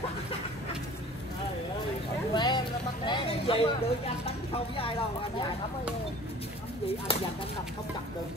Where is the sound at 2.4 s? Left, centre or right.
Centre.